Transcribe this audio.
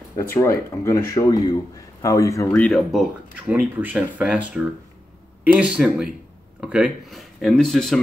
That's right, I'm going to show you how you can read a book 20% faster instantly, okay? And this is some